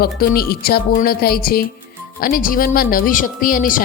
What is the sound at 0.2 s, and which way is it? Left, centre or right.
A woman's voice, left.